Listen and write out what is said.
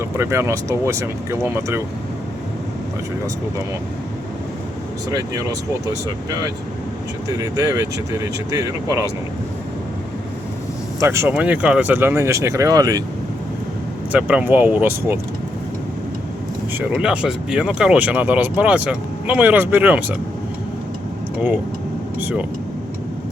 Примерно 108 кілометрів. Значить, газку дамо. Середній расход ось 5, 4,9, 4,4, ну, по-разному. Так що, мені кажеться, для нинішніх реалій це прям вау расход. Ще руля щось б'є. Ну, короче, треба розбиратися. Ну, ми і розберемося. О, все.